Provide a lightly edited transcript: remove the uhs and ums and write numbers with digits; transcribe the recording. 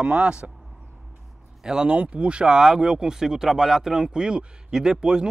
Massa, ela não puxa água e eu consigo trabalhar tranquilo e depois no